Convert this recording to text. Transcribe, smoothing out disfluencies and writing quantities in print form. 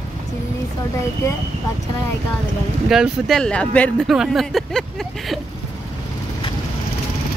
Chillies ഹോട്ടലിലേക്ക് ഭക്ഷണം കഴിക്കാൻ വന്നിട്ടാണ്. ഗൾഫിലല്ല, പെരിന്തൽമണ്ണത്തെ.